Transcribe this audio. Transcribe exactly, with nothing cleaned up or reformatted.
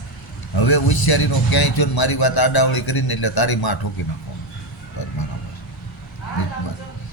હવે હોશિયારીનો ક્યાંય છો ને મારી વાત આડાવળી કરીને એટલે તારી માં ઠોકી નાખવાનું. બસ મારા.